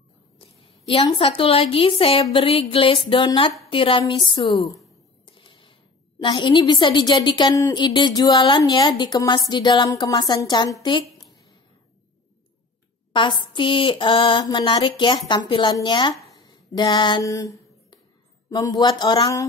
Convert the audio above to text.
Yang satu lagi saya beri glaze donat tiramisu. Nah, ini bisa dijadikan ide jualan ya, dikemas di dalam kemasan cantik. Pasti menarik ya tampilannya dan membuat orang